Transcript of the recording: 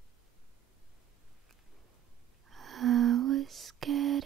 I was getting.